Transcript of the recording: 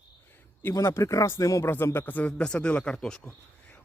І вона прекрасним образом досадила картошку.